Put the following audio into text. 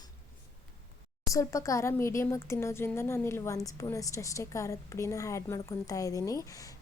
ಸ್ವಲ್ಪ ಖಾರ ಮೀಡಿಯಮಾಗಿ ತಿನ್ನೋದ್ರಿಂದ ನಾನಿಲ್ಲಿ 1 ಸ್ಪೂನಷ್ಟಷ್ಟೇ ಖಾರದ ಪುಡಿನ ಆ್ಯಡ್ ಮಾಡ್ಕೊತಾ ಇದ್ದೀನಿ.